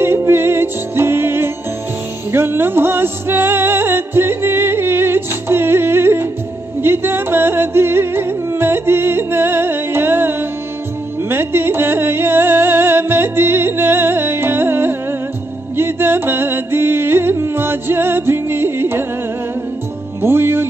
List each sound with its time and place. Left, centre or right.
0.0 s music: right
20.2 s music: right